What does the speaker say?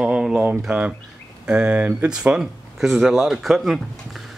Long, long time. And it's fun because there's a lot of cutting.